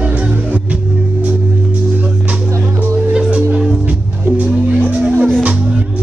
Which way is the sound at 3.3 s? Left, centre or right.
Right.